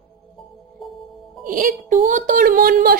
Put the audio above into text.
একটুও তোর মন।